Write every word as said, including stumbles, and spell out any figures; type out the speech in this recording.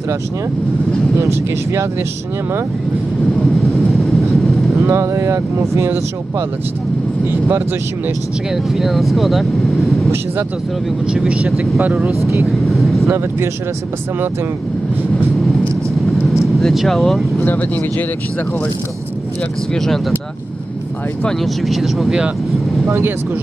Strasznie. Nie wiem, czy jakiś wiatr jeszcze nie ma. No ale jak mówiłem, zaczęło padać. I bardzo zimno. Jeszcze czekałem chwilę na schodach, bo się zator zrobił oczywiście tych paru ruskich. Nawet pierwszy raz chyba samolotem leciało i nawet nie wiedzieli, jak się zachować, tylko jak zwierzęta, tak? A i pani oczywiście też mówiła po angielsku, że